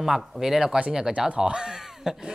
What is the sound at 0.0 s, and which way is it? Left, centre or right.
Speech, centre.